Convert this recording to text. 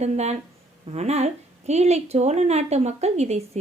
இருந்தான். ஆனால் கீழே சோழ நாட்டு மக்கள் இதை